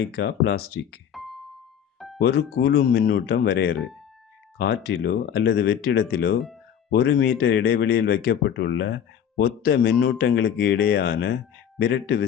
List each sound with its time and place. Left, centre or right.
0.0 s speech: left
1.1 s music: centre
2.2 s speech: left